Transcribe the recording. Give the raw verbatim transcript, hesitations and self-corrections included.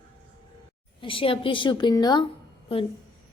अशी आपली शिवपिंड.